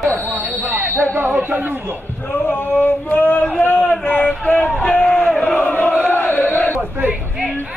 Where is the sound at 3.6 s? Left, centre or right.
Left.